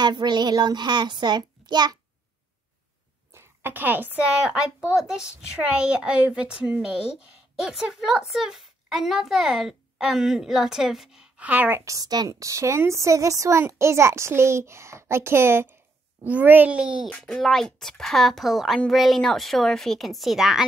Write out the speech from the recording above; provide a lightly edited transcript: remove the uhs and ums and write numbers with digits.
I have really long hair, so yeah. Okay, so I brought this tray over to me. It's of lots of another lot of hair extensions. So this one is actually like a really light purple. I'm really not sure if you can see that. And